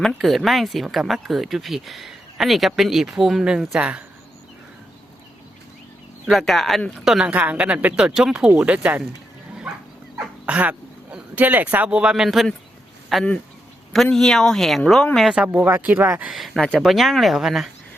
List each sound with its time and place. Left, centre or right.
0.2 s speech: centre
6.3 s speech: centre
7.3 s speech: centre
10.4 s speech: centre
15.4 s speech: right
16.6 s speech: centre
16.8 s speech: centre